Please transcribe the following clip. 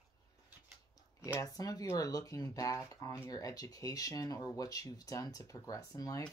Yeah, some of you are looking back on your education or what you've done to progress in life.